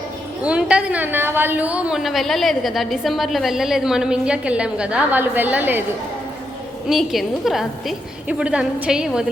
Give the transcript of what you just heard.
ఉంటుంది నాన్న. వాళ్ళు మొన్న వెళ్ళలేదు కదా, డిసెంబర్లో వెళ్ళలేదు. మనం ఇండియాకి వెళ్ళాం కదా, వాళ్ళు వెళ్ళలేదు. నీకెందుకు రాత్రి ఇప్పుడు దాన్ని చెయ్యి వదిలే.